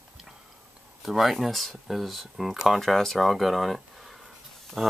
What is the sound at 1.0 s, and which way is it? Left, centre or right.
Speech, centre.